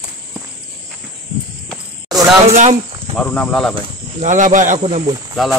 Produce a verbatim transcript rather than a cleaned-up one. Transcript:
નામ? મારું નામ લાલાભાઈ. લાલાભાઈ, આખું નામ બોલ. લાલા.